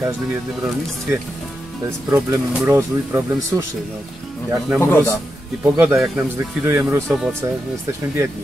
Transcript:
W każdym jednym rolnictwie to jest problem mrozu i problem suszy. No, jak nam pogoda. Mróz i pogoda, jak nam zlikwiduje mróz owoce, no jesteśmy biedni.